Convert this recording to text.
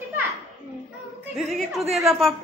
দিদিকে একটু দিয়ে দাও।